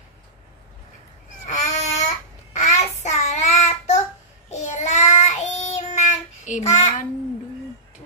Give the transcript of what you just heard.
As-salatu ila iman. Iman.